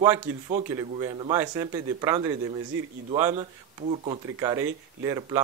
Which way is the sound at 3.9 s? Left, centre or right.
Centre.